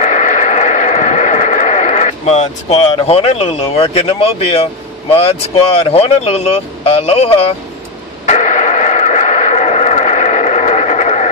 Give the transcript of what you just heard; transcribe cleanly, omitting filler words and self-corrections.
Mod Squad Honolulu, working the mobile. Mod Squad Honolulu, aloha.